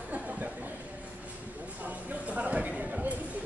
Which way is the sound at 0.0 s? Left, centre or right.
Right.